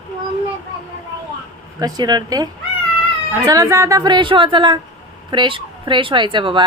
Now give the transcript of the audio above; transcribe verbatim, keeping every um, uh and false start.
कशी रडते. चला जा आता, फ्रेश व्हा, चला फ्रेश फ्रेश व्हायचं बाबा.